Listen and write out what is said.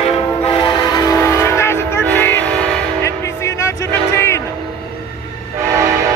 2013 NPC 9215.